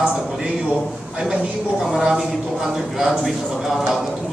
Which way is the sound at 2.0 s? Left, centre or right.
Centre.